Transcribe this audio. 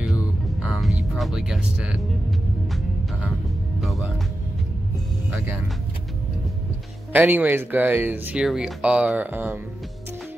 You probably guessed it, boba. Again. Anyways, guys, here we are.